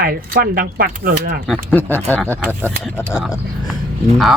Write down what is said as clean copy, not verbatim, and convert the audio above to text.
ฟันดังปัดเลยนะ เอา